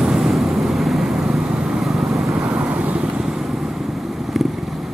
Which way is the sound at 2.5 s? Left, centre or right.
Right.